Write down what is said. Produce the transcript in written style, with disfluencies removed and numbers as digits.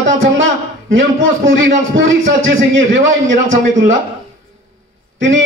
ཏང་ཚང་མ་མཉམ་པོ་དཔོན་རིགས་ནང་དཔོན་རིགས་སལ་ཅེས་སི་ངའི་རེ་བ་ཡིན་ཉེ་རང་ཚང་མའི་མདུན་ལ། ཏེ་ནེ།